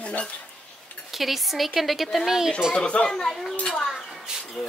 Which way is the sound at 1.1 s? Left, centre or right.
Centre.